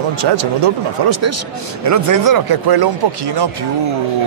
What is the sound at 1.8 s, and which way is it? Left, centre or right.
Speech, right.